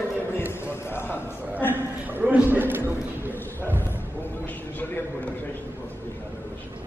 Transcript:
Еврейского танца. Ручки, ручки. Да? У мужчин жилет были, женщин просто лежали ручки.